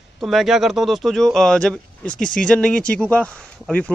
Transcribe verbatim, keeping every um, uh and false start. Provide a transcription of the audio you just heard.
तो मैं क्या करता हूँ दोस्तों, जो जब इसकी सीज़न नहीं है चीकू का, अभी फ्रूट।